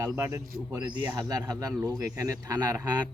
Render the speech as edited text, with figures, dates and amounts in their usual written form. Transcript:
কালভার্টের উপরে দিয়ে হাজার হাজার লোক এখানে থানার হাট।